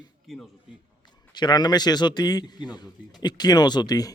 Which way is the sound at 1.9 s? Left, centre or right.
Left.